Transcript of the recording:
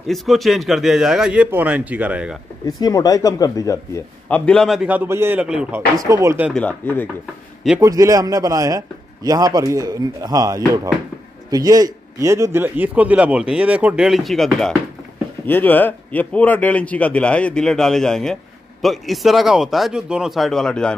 इसको चेंज कर दिया जाएगा, ये 0.75 इंची का रहेगा, इसकी मोटाई कम कर दी जाती है। अब दिला मैं दिखा दूं भैया, ये लकड़ी उठाओ, इसको बोलते हैं दिला। ये देखिए, ये कुछ दिले हमने बनाए हैं यहाँ पर, ये हाँ ये उठाओ, तो ये जो दिला, इसको दिला बोलते हैं। ये देखो 1.5 इंची का दिला है, ये जो है ये पूरा 1.5 इंची का दिला है, ये दिले डाले जाएंगे। तो इस तरह का होता है जो दोनों साइड वाला डिजाइन।